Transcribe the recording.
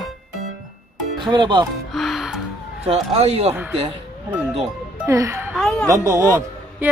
카메라 봐. 자, 아이와 함께 하는 운동. Number one.